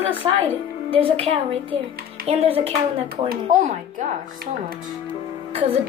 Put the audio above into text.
The side. There's a cow right there. And there's a cow in that corner. Oh my gosh, so much. Because the